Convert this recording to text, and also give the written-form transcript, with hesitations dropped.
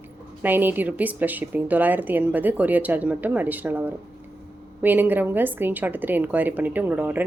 ₹980 plus shipping. 980, courier charge மட்டும் அடிஷ்னலாக வரும். வேணுங்கிறவங்க ஸ்க்ரீன்ஷாட் எடுத்துகிட்டு என்கொயரி பண்ணிவிட்டு உங்களோட ஆர்டரை.